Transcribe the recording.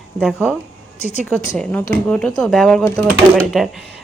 দেখো চিকচিক করছে, নতুন কৌটো তো ব্যবহার করতে করতে আবার এটার।